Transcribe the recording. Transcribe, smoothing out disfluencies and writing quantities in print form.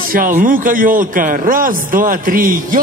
Ну-ка, елка, раз, два, три.